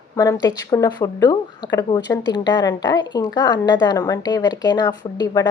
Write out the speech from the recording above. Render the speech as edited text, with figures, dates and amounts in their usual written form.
మనం తెచ్చుకున్న ఫుడ్ అక్కడ కూర్చొని తింటారంట. ఇంకా అన్నదానం అంటే ఎవరికైనా ఆ ఫుడ్ ఇవ్వడం.